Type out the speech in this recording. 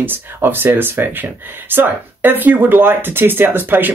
Of satisfaction. So, if you would like to test out this patient